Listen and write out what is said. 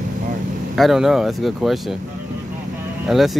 I don't know. That's a good question. Unless